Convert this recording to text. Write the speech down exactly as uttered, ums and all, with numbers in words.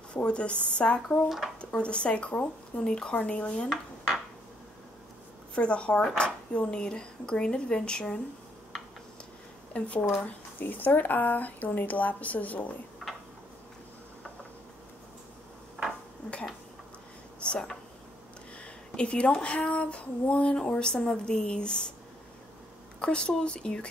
For the sacral or the sacral, you'll need carnelian. For the heart, you'll need green aventurine. And for the third eye, you'll need lapis lazuli. Okay, so if you don't have one or some of these crystals, you